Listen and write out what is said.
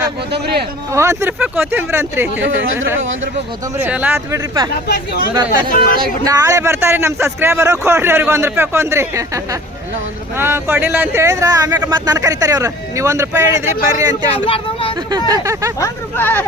1 ರೂಪಾಯಿ ಕೊತ್ತಂಬರಿ ಅಂತ್ರಿ. 1 ರೂಪಾಯಿ ಕೊತ್ತಂಬರಿ. ಚಲೋ ಆತ್ ಬಿಡ್ರಿಪ್ಪ. ನಾಳೆ ಬರ್ತಾರೆ ನಮ್ಮ ಸಬ್ಸ್ಕ್ರೈಬರು, ಕೊಡ್ರಿ ಅವ್ರಿಗೆ 1 ರೂಪಾಯಿ ಕೊಂದ್ರಿ. ಕೊಡಿಲ್ಲ ಅಂತ ಹೇಳಿದ್ರ ಆಮ್ಯಾಗ ಮತ್ತೆ ನಾನು ಕರೀತಾರೆ ಅವ್ರು, ನೀವು 1 ರೂಪಾಯಿ ಹೇಳಿದ್ರಿ ಬರ್ರಿ ಅಂತ ಹೇಳಿ.